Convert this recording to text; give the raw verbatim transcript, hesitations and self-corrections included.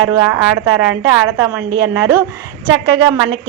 ఆడతారా అంటే ఆడతామండి అన్నారు. చక్కగా మనకి.